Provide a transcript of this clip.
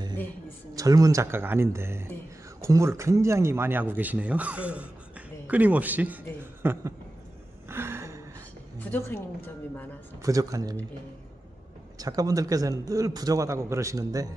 네, 있습니다. 젊은 작가가 아닌데 네. 공부를 굉장히 많이 하고 계시네요. 네. 네. 끊임없이. 네. 끊임없이. 부족한 점이 많아서. 부족한 점이. 예. 작가분들께서는 늘 부족하다고 그러시는데.